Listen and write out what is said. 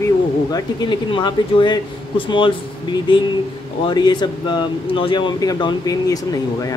भी वो होगा, ठीक है, लेकिन वहाँ पे जो है कुसमॉल ब्रीदिंग और ये सब nausea, vomiting, abdominal pain ये सब नहीं होगा यहाँ।